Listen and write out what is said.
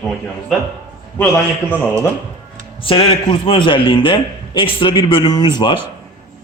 Makinamızda. Buradan yakından alalım. Sererek kurutma özelliğinde ekstra bir bölümümüz var.